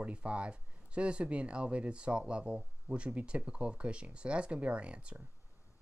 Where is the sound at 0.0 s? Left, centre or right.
Right.